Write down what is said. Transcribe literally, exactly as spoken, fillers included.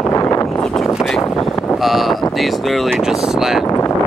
A little too quick. Uh, these literally just slap.